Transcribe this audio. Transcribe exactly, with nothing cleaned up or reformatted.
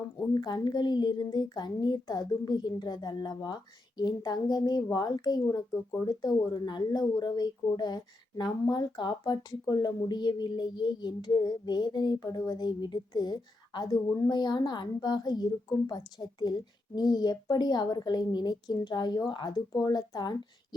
உன் கண்களிலிருந்து கண்ணீர் ததும்புகின்றதல்லவா? என் தங்கமே, வாழ்க்கை உனக்கு கொடுத்த ஒரு நல்ல உறவை கூட நம்மால் காப்பாற்றிக் கொள்ள முடியவில்லையே என்று வேதனைப்படுவதை விடுத்து, அது உண்மையான அன்பாக இருக்கும் பட்சத்தில் நீ எப்படி அவர்களை நினைக்கின்றாயோ அதுபோலத்தான்.